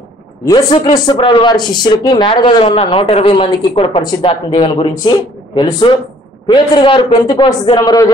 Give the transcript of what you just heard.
యేసుక్రీస్తు ప్రభు వారి శిష్యులకి మేడగదిలో ఉన్న 120 మందికి కూడా పరిశుద్ధాత్మ దేవుని గురించి తెలుసు. పేతురు గారు పెంతెకోస్తు దినం రోజు.